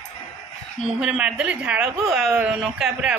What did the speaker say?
ମୁହଁରେ ମାରିଦେଲି ଝାଳକୁ ଆଉ ଲଙ୍କା ପୁରା।